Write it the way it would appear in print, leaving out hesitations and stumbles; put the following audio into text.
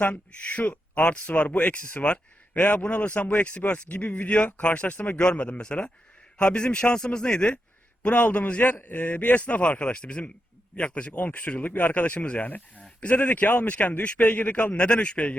Şu artısı var, bu eksisi var. Veya bunu alırsan bu eksi var gibi bir video karşılaştırma görmedim mesela. Ha bizim şansımız neydi? Bunu aldığımız yer bir esnaf arkadaştı. Bizim yaklaşık 10 küsur yıllık bir arkadaşımız yani. Evet. Bize dedi ki almışken de 3 beygirlik al. Neden 3 beygir?